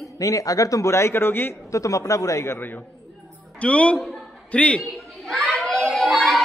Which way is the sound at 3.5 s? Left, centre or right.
Centre.